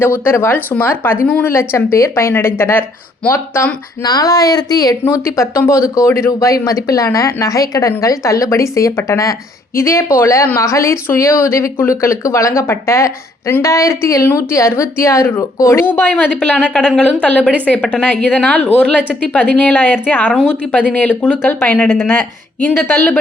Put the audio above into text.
இந்த உத்தரவால் சுமார் 13 லட்சம் பேர் பயனடைந்தனர். மொத்தம் 4,819 கோடி ரூபாய் மதிப்பிலான நகைக்கடன்கள் தள்ளுபடி செய்யப்பட்டன. இதேபோல மகளிர் சுய உதவிக்குழுக்களுக்கு வழங்கப்பட்ட 2,766 கோடி ரூபாய் மதிப்பிலான கடன்களும் தள்ளுபடி செய்யப்பட்டன. இதனால் 1,17,617 குழுக்கள் பயனடைந்தன. இந்த தள்ளுபடி.